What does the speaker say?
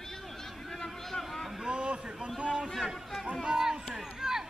Conduce, conduce, conduce.